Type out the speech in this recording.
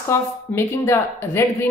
Of making the red-green